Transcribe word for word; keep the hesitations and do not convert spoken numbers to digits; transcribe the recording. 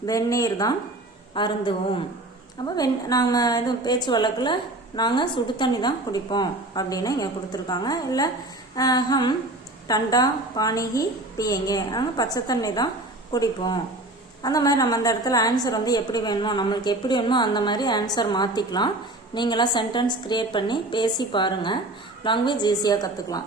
வெந்நீர் தான் அருந்துவோம். அப்போ வெண் நாங்கள் இது பேச்சு வழக்கில் நாங்கள் சுடு தண்ணி தான் குடிப்போம் அப்படின்னு இங்கே கொடுத்துருக்காங்க. இல்லை, ஹம் டண்டா பானி ஹி பியங்க, நாங்கள் பச்சை தண்ணி தான் குடிப்போம். அந்த மாதிரி நம்ம அந்த இடத்துல ஆன்சர் வந்து எப்படி வேணுமோ, நம்மளுக்கு எப்படி வேணுமோ அந்த மாதிரி ஆன்சர் மாற்றிக்கலாம். நீங்களாம் சென்டென்ஸ் க்ரியேட் பண்ணி பேசி பாருங்கள். லாங்குவேஜ் ஈஸியாக கற்றுக்கலாம்.